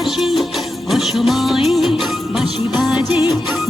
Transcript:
অসময়ে বাঁশি বাজে।